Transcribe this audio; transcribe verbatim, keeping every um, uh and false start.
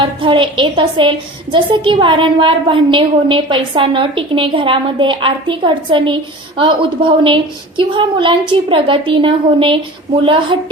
अडथळे येत असेल, जसं की वारंवार भांडणे होणे, पैसा न टिकणे, घरामध्ये आर्थिक अडचणी उद्भवणे किंवा मुलांची प्रगती न होणे, मुलं हट्टी.